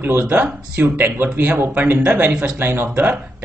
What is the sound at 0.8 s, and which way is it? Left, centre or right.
Speech, right.